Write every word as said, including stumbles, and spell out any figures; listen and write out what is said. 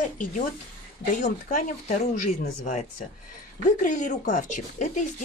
Идет, даем тканям вторую жизнь, называется. Выкроили рукавчик. Это